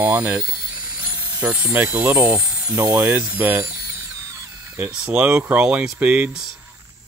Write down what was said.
On, it starts to make a little noise, but it's slow crawling speeds.